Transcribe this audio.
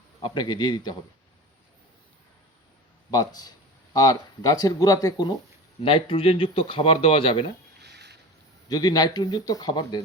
আপনাকে দিয়ে দিতে হবে বাস। আর গাছের গোড়াতে কোনো নাইট্রোজেনযুক্ত খাবার দেওয়া যাবে না। যদি নাইট্রোজেনযুক্ত খাবার দেন।